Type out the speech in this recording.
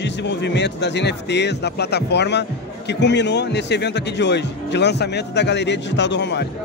Desenvolvimento das NFTs, da plataforma, que culminou nesse evento aqui de hoje, de lançamento da Galeria Digital do Romário.